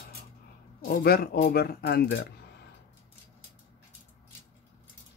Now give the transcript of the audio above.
Over, over, under.